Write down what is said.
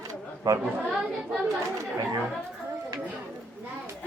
भरपुर। Thank you.